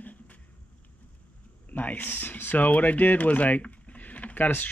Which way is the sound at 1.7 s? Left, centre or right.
Left.